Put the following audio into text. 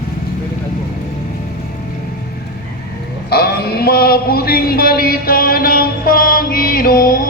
Ang mabuting balita ng Panginoon.